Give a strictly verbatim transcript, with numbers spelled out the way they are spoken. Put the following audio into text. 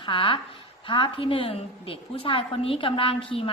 คะ ภาพที่หนึ่งเด็กผู้ชายคนนี้กำลังขี่ม้า